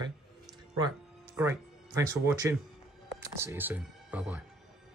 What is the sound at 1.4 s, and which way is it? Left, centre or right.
Speech, centre.